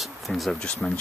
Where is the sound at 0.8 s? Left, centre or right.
Centre.